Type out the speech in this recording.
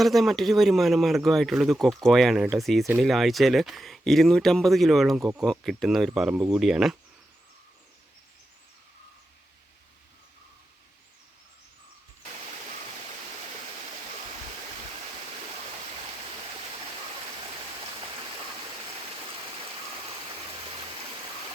സ്ഥലത്തെ മറ്റൊരു വരുമാന മാർഗ്ഗമായിട്ടുള്ളത് കൊക്കോയാണ് കേട്ടോ. സീസണിൽ ആഴ്ചയിൽ 250 കിലോയോളം കൊക്കോ കിട്ടുന്ന ഒരു പറമ്പ് കൂടിയാണ്.